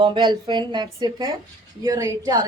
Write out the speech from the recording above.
Bombay അൽഫൈൻ maxi ഒക്കെ ഈ rate.